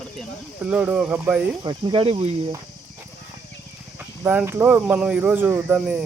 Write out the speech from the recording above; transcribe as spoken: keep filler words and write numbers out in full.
పిల్లోడు ఒక అబ్బాయి. పట్టిన కాడే పోయి. దాంట్లో మనం ఈరోజు దాన్ని.